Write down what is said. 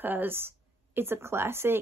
because it's a classic.